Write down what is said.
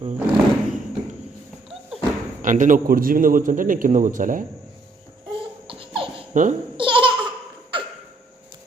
అంటే నువ్వు కుర్చీ మీద కూర్చుంటే నేను కింద కూర్చోాలే? ఆ?